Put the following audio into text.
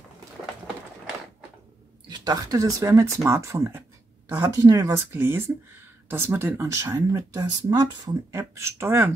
Ich dachte, das wäre mit Smartphone-App. Da hatte ich nämlich was gelesen, dass man den anscheinend mit der Smartphone-App steuern